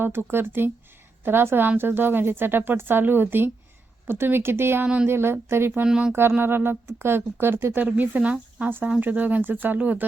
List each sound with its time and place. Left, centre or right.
0.0 s speech: right
5.8 s speech: centre
6.4 s speech: right